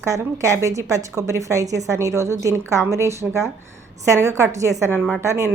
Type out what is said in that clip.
నమస్కారం. క్యాబేజీ పచ్చి కొబ్బరి ఫ్రై చేశాను ఈరోజు. దీనికి కాంబినేషన్గా శనగకట్టు చేశాను అనమాట. నేను.